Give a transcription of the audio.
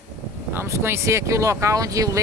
Vamos conhecer aqui o local onde o